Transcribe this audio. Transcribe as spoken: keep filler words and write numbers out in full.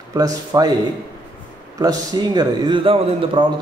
plus five plus சிங்கிறது. இதுதான் வந்து இந்த ப்ராப்ளத்தோட.